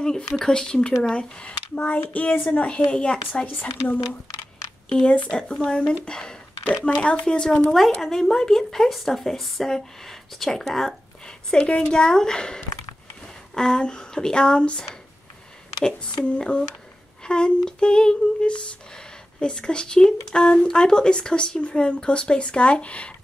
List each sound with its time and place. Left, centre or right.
0.5 s a woman's voice: centre
3.4 s speech: left
4.8 s a woman's voice: centre
8.0 s speech: centre
11.5 s a woman's voice: left